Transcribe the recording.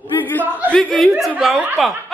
Big, big YouTuber, ukpa.